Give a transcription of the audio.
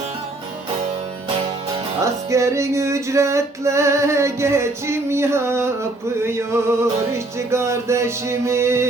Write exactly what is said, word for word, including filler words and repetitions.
Asgari ücretle geçim yapıyor işçi kardeşimiz.